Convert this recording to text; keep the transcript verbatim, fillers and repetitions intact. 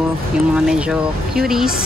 Yung mga medyo cuties.